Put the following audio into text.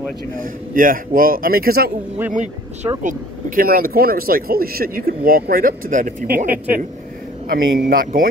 Let you know. Yeah, well, I mean, because when we circled, we came around the corner, it was like, holy shit, you could walk right up to that if you wanted to. I mean, not going.